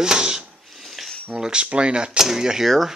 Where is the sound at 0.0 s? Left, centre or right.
Centre.